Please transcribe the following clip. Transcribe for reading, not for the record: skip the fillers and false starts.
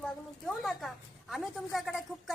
वागणूक देऊ नका. आम्ही तुमच्याकडे खूप.